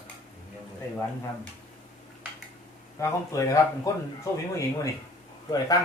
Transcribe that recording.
ไต้หวันครับ ก็ของสวยนะครับเป็นคนโซ่ฝีมือเองวะนี่ด้วยตั้ง